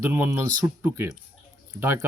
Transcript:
Abdul Mannan ছুট্টুকে Dhaka.